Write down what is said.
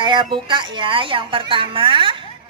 Saya buka ya, yang pertama.